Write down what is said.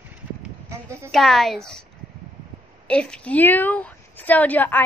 And this is Guys, if you sold your